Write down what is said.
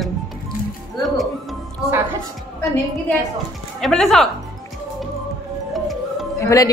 এইফালে চাওক, এইফালে।